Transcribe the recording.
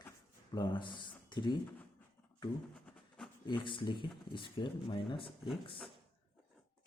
Plus three two x লিখে square minus x.